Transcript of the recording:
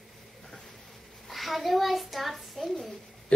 How do I stop singing?